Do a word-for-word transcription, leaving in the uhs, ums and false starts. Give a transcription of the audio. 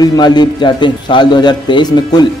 मालदीव जाते हैं। साल दो हज़ार तेईस में कुल।